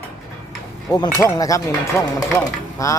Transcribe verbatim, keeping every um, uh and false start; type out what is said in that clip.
โอ้มันคล่องนะครับนี่มันคล่องมันคล่องพา